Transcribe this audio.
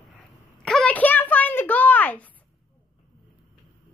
'Cause I can't find the gauze.